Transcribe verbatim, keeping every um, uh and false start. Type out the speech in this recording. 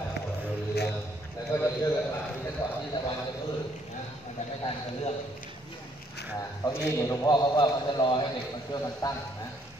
เรือแล้วก็จะเชื่อกันมาที่ก่อนที่ตะวันจะมืดนะมันจะไม่ทันกับเรื่อง นะเก้าอี้เดี๋ยวหลวงพ่อเขาว่าเขาจะรอให้เด็กมาช่วยกันตั้งนะ